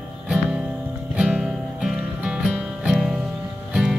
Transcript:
(no speech)